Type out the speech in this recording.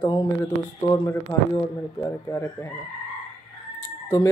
हूँ मेरे दोस्तों और मेरे भाइयों और मेरे प्यारे प्यारे बहनों। तो।